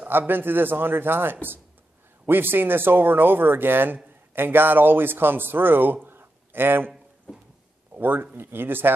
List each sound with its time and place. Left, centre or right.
0.3 s speech: right
6.0 s a sound: right
7.9 s speech: right